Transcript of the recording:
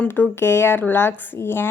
To KR vlogs. ஏன்?